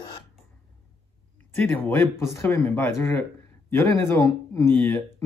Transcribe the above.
这一点我也不是特别明白，就是有点那种你。